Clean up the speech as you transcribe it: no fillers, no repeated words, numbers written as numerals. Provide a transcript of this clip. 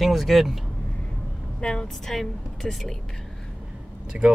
Everything was good. Now it's time to sleep. To go.